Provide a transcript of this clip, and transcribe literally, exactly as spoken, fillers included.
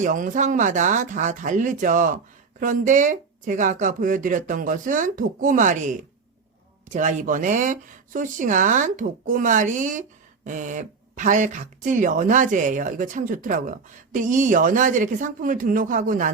영상마다 다 다르죠. 그런데 제가 아까 보여드렸던 것은 도꼬마리. 제가 이번에 소싱한 도꼬마리 에, 발각질 연화제예요. 이거 참 좋더라고요. 근데 이 연화제 이렇게 상품을 등록하고 난